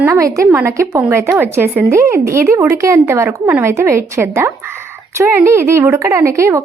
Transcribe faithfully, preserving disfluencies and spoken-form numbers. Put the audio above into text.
అన్నం అయితే మనకి పొంగు అయితే వచ్చేసింది. ఇది ఉడికేంత వరకు మనమైతే వెయిట్ చేద్దాం. చూడండి, ఇది ఉడకడానికి.